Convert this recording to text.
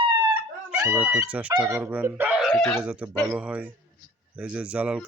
সবাই একটু চেষ্টা করবেন পুকুরটা যাতে ভালো হয়। এই যে জালাল।